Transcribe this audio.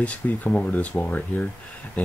Basically, you come over to this wall right here,